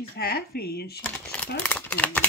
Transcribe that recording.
She's happy and she's excited.